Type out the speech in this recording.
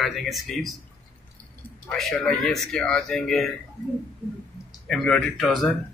आ जाएंगे स्लीव्स माशाल्लाह। ये इसके आ जाएंगे एम्ब्रॉयडरी ट्राउज़र।